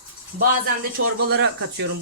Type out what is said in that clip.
Bazen de çorbalara katıyorum.